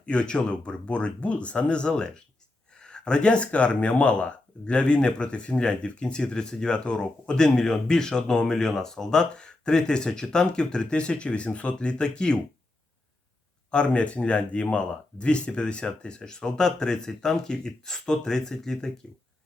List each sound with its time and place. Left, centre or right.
0.0 s speech: left
13.7 s speech: left